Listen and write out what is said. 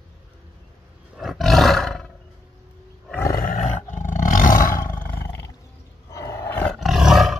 (no speech)